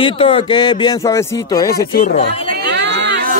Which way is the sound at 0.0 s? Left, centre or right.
Centre.